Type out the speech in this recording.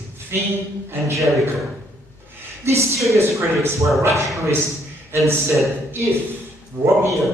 Fiend and Jellicle. These serious critics were rationalists and said if Romeo